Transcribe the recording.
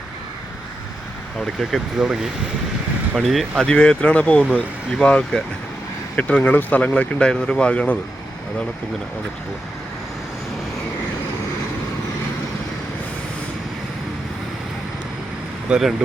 അവിടേക്കൊക്കെ എത്തി തുടങ്ങി. പണി അതിവേഗത്തിലാണ് പോകുന്നത്. ഈ ഭാഗമൊക്കെ കെട്ടിടങ്ങളും സ്ഥലങ്ങളൊക്കെ ഉണ്ടായിരുന്നൊരു ഭാഗമാണത്. അതാണ് ഇപ്പം ഇങ്ങനെ വന്നിട്ടുള്ളത്. അപ്പോൾ രണ്ട്.